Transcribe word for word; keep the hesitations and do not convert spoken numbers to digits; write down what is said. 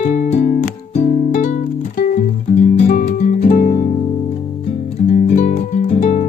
(no speech)